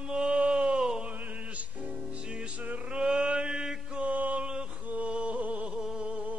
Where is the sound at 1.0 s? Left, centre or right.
Right.